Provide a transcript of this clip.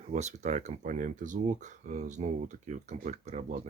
Вас вітає компанія МТЗОК. Знову такий от комплект переобладнання.